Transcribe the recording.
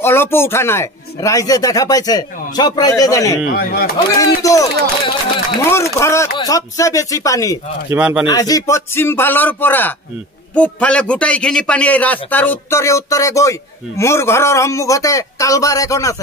অলপো উঠা নাই, ৰাইজে দেখা পাইছে, চব ৰাইজে জানে। কিন্তু মোৰ ঘৰত চবচে বেছি পানী। কিমান পানী? আজি পশ্চিম ফালৰ পৰা পূব ফালে গোটেইখিনি পানী এই ৰাস্তাৰ উত্তৰে উত্তৰে গৈ মোৰ ঘৰৰ সন্মুখতে কালভাৰ এখন আছে।